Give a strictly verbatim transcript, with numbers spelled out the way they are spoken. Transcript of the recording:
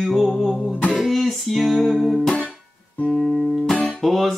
Haut des cieux.